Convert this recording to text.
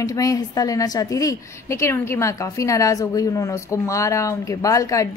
में हिस्सा लेना चाहती थी, लेकिन उनकी माँ काफ़ी नाराज़ हो गई। उन्होंने उसको मारा, उनके बाल काट।